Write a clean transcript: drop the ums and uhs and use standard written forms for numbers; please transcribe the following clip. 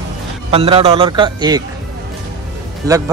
$15 का एक, लगभग।